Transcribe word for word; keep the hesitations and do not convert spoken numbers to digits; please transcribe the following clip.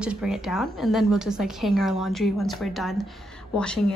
Just bring it down and then we'll just like hang our laundry once we're done washing it.